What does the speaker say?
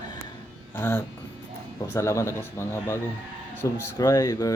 At pasalamat ako sa mga bagong subscriber.